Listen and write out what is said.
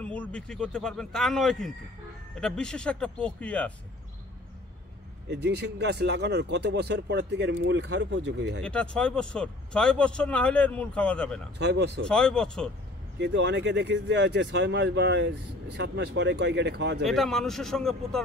মূল বিক্রি করতে পারবেন তা নয়, কিন্তু এটা বিশেষ একটা প্রক্রিয়া আছে। এই জিনসেং গাছ লাগানোর কত বছর পর থেকে এর মূল খাওয়ার উপযোগী হয়? এটা 6 বছর। 6 বছর না হলে এর মূল খাওয়া যাবে না। 6 বছর? 6 বছর। কিন্তু অনেকে দেখি যে 6 মাস বা 7 মাস পরে কয় গেটে খাওয়া যাবে। এটা মানুষের সঙ্গে।